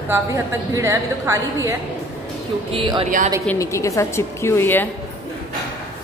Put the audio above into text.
काफ़ी हद तक भीड़ है, अभी तो खाली भी है क्योंकि। और यहाँ देखिए निक्की के साथ चिपकी हुई है।